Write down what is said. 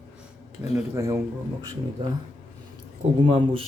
며느리가 해온 거 먹습니다. 고구마 무스.